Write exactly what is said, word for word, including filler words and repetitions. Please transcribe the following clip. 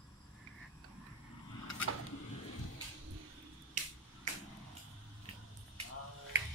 Nine.